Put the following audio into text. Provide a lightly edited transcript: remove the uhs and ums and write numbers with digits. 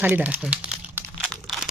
खाली धरा.